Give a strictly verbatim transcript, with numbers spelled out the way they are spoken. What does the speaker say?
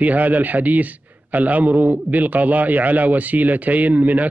في هذا الحديث الأمر بالقضاء على وسيلتين من.